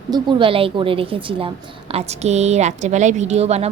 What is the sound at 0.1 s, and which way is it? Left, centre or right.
A woman's voice, centre.